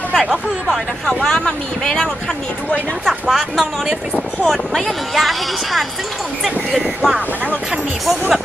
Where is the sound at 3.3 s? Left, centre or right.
Centre.